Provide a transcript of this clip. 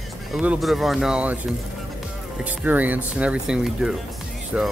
A little bit of our knowledge and experience in everything we do. So.